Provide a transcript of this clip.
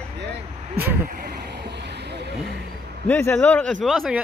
Bien. Dice el loro de su vaso.